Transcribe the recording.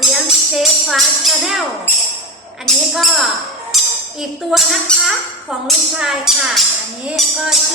เลี้ยงเจ๊ฟ้า Channel อันนี้ก็ อีกตัวนะคะของลูกชายค่ะ อันนี้ก็